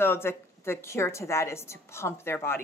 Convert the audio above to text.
So the cure to that is to pump their body.